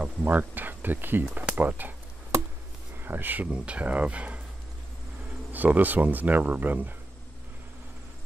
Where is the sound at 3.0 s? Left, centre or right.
Right.